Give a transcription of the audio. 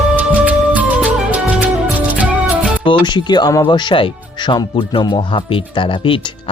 কৌশিকী অমাবস্যায় সম্পূর্ণ মহাপীঠ তারাপীঠ।